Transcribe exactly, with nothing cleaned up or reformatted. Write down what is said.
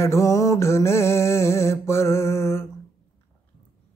ढूंढने पर।